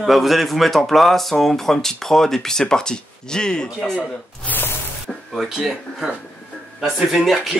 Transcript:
Bah vous allez vous mettre en place, on prend une petite prod et puis c'est parti. Yeah. Ok. Là c'est vénère.